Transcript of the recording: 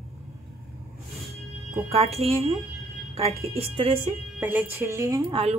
को काट लिए हैं। काट के इस तरह से पहले छील लिए हैं आलू।